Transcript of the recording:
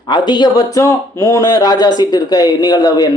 அதிகபட்சம் 3 ராஜா சீட்டு இருக்க நிகழ்தகவு என்ன?